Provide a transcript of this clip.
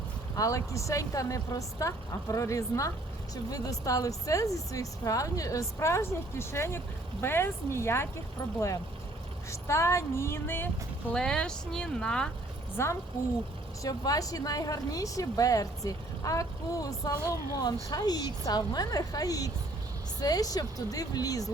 Але кишенька не проста, а прорізна, щоб ви достали все зі своїх справжніх кишеньок без ніяких проблем. Штаніни, клешні на замку, щоб ваші найгарніші берці, Аку, Соломон, Хаїкс, а в мене Хаїкс. Все, щоб туди влізло.